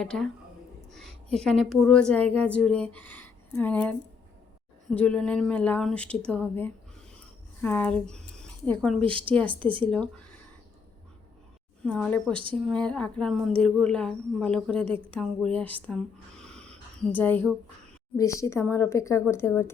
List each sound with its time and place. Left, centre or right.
0.0 s a woman's voice: centre
8.4 s a sound: centre
9.0 s a woman's voice: right
9.8 s speech: centre
11.8 s speech: centre
15.9 s a sound: centre
18.2 s a woman's voice: centre